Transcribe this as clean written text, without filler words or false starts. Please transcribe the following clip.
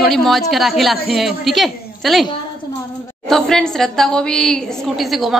थोड़ी मौज करा के लाते हैं, ठीक है चलें। तो फ्रेंड्स श्रद्धा को भी स्कूटी से घुमा।